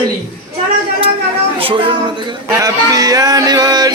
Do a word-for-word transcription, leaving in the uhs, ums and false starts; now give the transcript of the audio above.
Happy anniversary.